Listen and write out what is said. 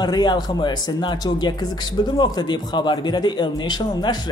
Real himoyachisi Nachoga qiziqish bildirmoqda, deb xabar beradi El Nacional nashri.